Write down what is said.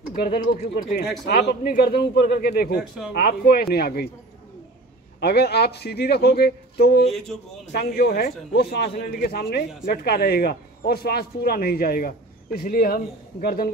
गर्दन को क्यों करते हैं? आप अपनी गर्दन ऊपर करके देखो, आपको ऐसे आ गई। अगर आप सीधी रखोगे तो वो टंग जो है वो श्वास नली के सामने लटका रहेगा और श्वास पूरा नहीं जाएगा। इसलिए हम गर्दन।